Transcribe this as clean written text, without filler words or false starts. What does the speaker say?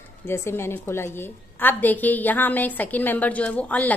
जैसे मैंने खोला ये, अब देखिए यहाँ मैं सेकंड मेंबर जो है वो अनलकी।